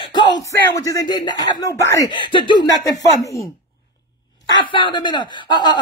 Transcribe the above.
Cold sandwiches and didn't have nobody to do nothing for me. I found them in a